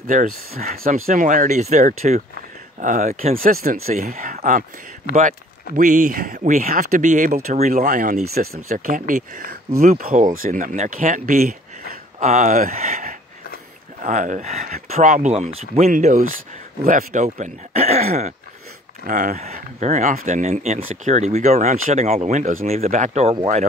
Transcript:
There's some similarities there to consistency, but we have to be able to rely on these systems. There can't be loopholes in them. There can't be problems, windows left open. Very often in security, we go around shutting all the windows and leave the back door wide